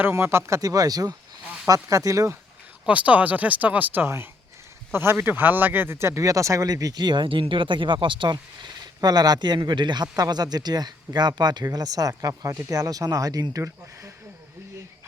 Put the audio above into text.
আৰু মই পাত কাটিব আহিছোঁ। পাত কাটিলোঁ, কষ্ট হয়, যথেষ্ট কষ্ট হয়, তথাপিতো ভাল লাগে যেতিয়া দুই এটা ছাগলী বিক্ৰী হয়। দিনটোৰ এটা কিবা কষ্টৰ পেলাই ৰাতি আমি গধূলি 7টা বজাত যেতিয়া গা পা ধুই পেলাই চাহ একাপ খাওঁ, তেতিয়া আলোচনা হয় দিনটোৰ।